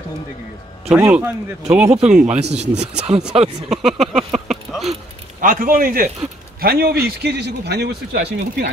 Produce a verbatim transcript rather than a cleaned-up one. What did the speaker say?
도움되기 위해서. 저분, 저분 호핑 많이 쓰시는데, 산에서. 아, 그거는 이제 bunny hop이 익숙해지시고 bunny hop을 쓸 줄 아시면 hopping 안.